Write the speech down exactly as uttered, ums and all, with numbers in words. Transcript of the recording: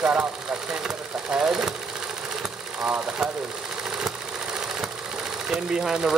That out because I can't get at the head. Uh, the head is in behind the